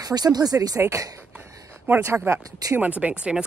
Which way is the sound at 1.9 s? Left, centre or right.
Right.